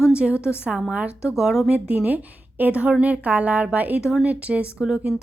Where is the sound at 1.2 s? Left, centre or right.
Centre.